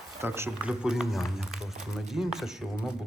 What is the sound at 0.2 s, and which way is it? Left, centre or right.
Speech, right.